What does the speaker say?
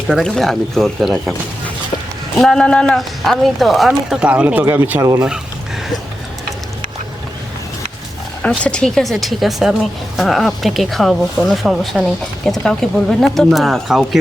প্যারা খাবি, আমি তোর প্যারা খাবো। না না না না, আমি তো তাহলে তোকে আমি ছাড়বো না। আচ্ছা ঠিক আছে, ঠিক আছে, আমি আপনাকে খাওয়াবো, কোনো সমস্যা নেই, কিন্তু কাউকে বলবেন না তো? না, কাউকে।